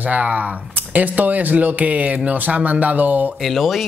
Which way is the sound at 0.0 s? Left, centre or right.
Right.